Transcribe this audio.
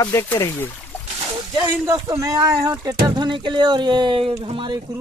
आप देखते रहिए। तो जय हिंद दोस्तों, मैं आया हूँ ट्रैक्टर धोने के लिए और ये हमारे।